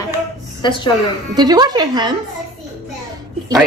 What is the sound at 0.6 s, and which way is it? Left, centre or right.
Speech, centre.